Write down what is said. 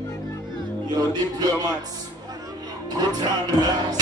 Yo, diplomats, put on last.